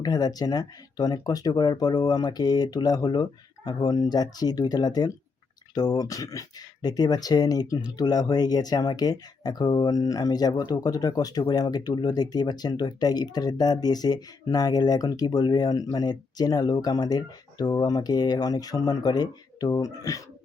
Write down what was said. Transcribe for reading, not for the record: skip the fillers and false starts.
উঠা যাচ্ছে না। তো অনেক কষ্ট করার পরও আমাকে তোলা হলো। এখন যাচ্ছি দুই তলাতে। তো দেখতেই পাচ্ছেন এই তোলা হয়ে গেছে আমাকে। এখন আমি যাব। তো কতটা কষ্ট করে আমাকে তুললো দেখতেই পাচ্ছেন। তো একটা ইফতারের দাঁত দিয়েছে, না গেলে এখন কি বলবে, মানে চেনা লোক আমাদের, তো আমাকে অনেক সম্মান করে। তো।